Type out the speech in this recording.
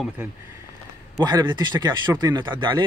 مثلا واحدة بدها تشتكي على الشرطي انه تعدى عليه.